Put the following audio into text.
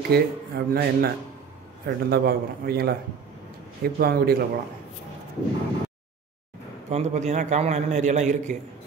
இருக்குது அப்படின்னா என்ன அப்படின்னு தான் பார்க்க போகிறோம். ஓகேங்களா? இப்போ வாங்க வீடியோக்குள்ள போகலாம். இப்போ வந்து பார்த்திங்கன்னா காமனாக என்னென்ன ஏரியாலாம் இருக்குது.